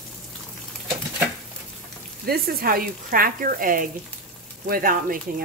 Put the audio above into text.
This is how you crack your egg without making a